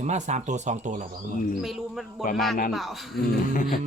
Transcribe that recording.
มาสามตัวสองตัวเหรอบอก อืม ไม่รู้มันบน ประมาณนั้น ล่างหรือเปล่า อืม